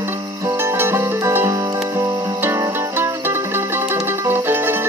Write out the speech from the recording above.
(no speech)